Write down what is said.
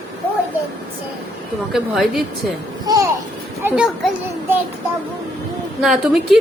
তোমাকে ভয় দিচ্ছে? হ্যাঁ। না, তুমি কি?